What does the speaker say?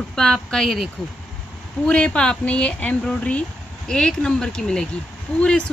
पर आपका ये देखो पूरे पर आपने ये एम्ब्रॉयडरी एक नंबर की मिलेगी पूरे।